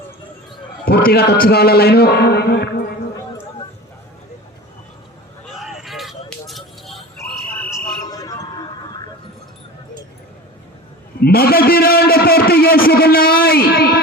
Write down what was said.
పూర్తిగా టచ్ కావాల లైను. మొదటి రౌండ్ పూర్తి చేసుకున్నాయి.